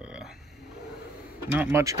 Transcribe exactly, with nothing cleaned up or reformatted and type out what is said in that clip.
Uh, not much.